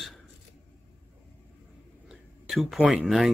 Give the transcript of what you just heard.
2.9.